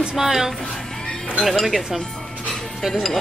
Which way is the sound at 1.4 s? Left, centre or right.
Centre.